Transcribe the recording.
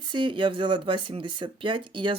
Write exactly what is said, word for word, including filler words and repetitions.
Я взяла два сімдесят п'ять і я